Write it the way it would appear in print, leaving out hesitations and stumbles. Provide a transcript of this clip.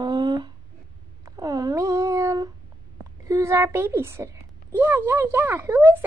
Oh man. Who's our babysitter? Yeah. Who is